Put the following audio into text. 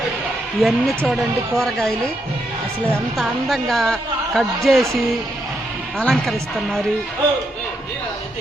ఇవన్నీ చూడండి కూరగాయలు అసలు ఎంత అందంగా కట్ చేసి అలంకరిస్తున్నారు.